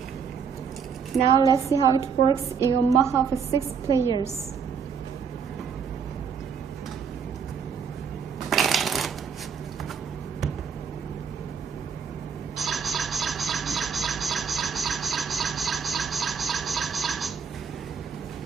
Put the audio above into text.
Now let's see how it works in Omaha for 6 players.